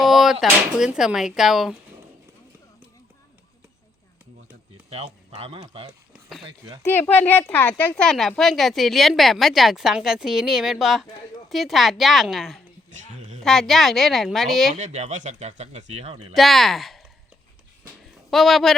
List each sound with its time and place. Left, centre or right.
0.0 s a sound: centre
0.9 s speech: centre
7.1 s speech: left
7.9 s speech: centre
16.3 s speech: centre
18.3 s speech: centre